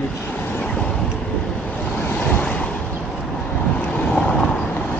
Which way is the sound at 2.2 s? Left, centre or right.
Left.